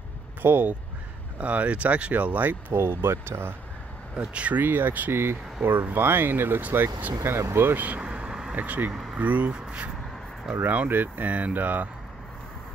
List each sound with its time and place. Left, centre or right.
0.4 s speech: right
1.4 s speech: right
2.7 s speech: right
4.2 s speech: right
4.6 s speech: right
5.1 s speech: right
7.8 s vehicle: right
8.5 s speech: right
10.5 s speech: right